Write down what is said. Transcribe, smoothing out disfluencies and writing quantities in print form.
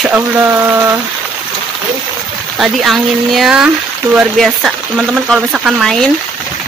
Masya Allah. Tadi anginnya luar biasa. Teman-teman kalau misalkan main.